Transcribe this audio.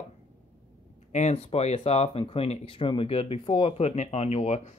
And spray this off and clean it extremely good before putting it on your